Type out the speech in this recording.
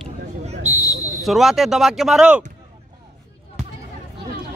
शुरुआत दबा के मारो।